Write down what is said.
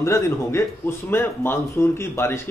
15 दिन होंगे उसमें मानसून की बारिश की।